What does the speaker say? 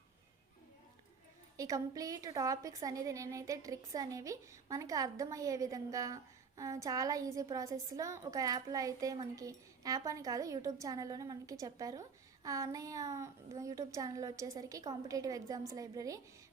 ఈ complete topics అనేది నేనైతే ట్రిక్స్ అనేవి మనకి అర్థమయ్యే విధంగా చాలా ఈజీ ప్రాసెస్లో ఒక యాప్లో అయితే మనకి, యాప్ అని కాదు, యూట్యూబ్ ఛానల్లోనే మనకి చెప్పారు. ఆ అన్నయ్య యూట్యూబ్ ఛానల్లో వచ్చేసరికి competitive exams library.